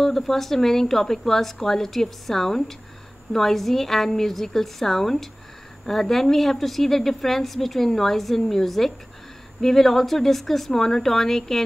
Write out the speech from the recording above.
The first remaining topic was quality of sound, noisy and musical sound. Then we have to see the difference between noise and music. We will also discuss monotonic and